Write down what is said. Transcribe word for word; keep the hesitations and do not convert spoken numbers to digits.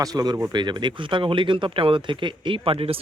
পাঁচ লংয়ের উপর পেয়ে যাবেন। একুশ টাকা হলেই কিন্তু আপনি আমাদের থেকে এই পার্টি ড্রেস।